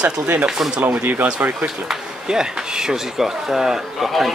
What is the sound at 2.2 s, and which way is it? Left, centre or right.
A man's voice, centre.